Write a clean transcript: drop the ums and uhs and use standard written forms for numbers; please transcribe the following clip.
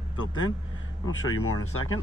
Built in. I'll show you more in a second.